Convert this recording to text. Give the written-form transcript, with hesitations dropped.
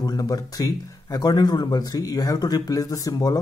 Rule number 3. According to rule number 3, you have to replace the symbol of